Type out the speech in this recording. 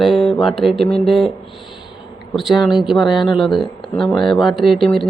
Water ATMന്റെ കുറിച്ചാണ് എനിക്ക് പറയാനുള്ളത്. നമ്മുടെ വാട്ടർ ATM.